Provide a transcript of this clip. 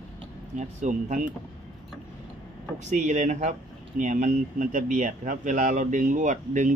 งัดสุ่มทั้ง ทุกซี่เลยนะครับ เนี่ยมันจะเบียดครับ เวลาเราดึงลวดดึง